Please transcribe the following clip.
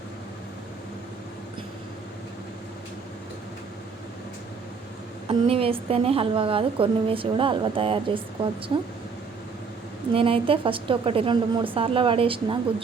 అన్నీ వేస్తేనే హల్వా కాదు, కొన్ని వేసి కూడా హల్వా తయారు చేసుకోవచ్చు. నేనైతే ఫస్ట్ 1 2 3 సార్లు పడేసిన గుజ్జు.